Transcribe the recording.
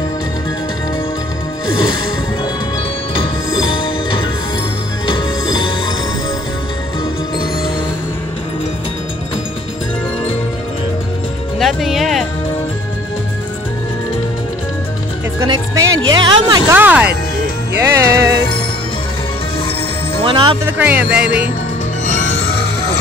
Nothing yet. It's going to expand. Yeah. Oh my God. Yes. One off of the grand, baby.